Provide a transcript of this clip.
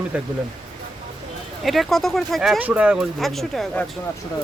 থাকবে। এটা কত করে থাকছে? 100 টাকা গজ দিলাম। 100 টাকা গজ। একদম 100 টাকা।